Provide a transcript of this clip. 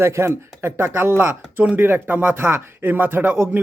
দেখেন একটা কাল্লা, চণ্ডীর একটা মাথা, এই মাথাটা অগ্নি।